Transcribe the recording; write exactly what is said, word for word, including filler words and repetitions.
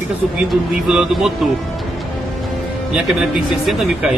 Fica subindo o nível do motor. Minha caminhonete tem sessenta mil quilômetros.